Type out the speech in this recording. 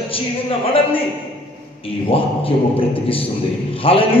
చచ్చి ఉన్న మనల్ని ఈ వాక్యము బ్రతికిస్తుంది. హల్లెలూయా.